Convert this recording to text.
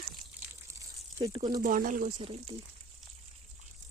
చెట్టుకున్న బోండాలు కోసారేంటి?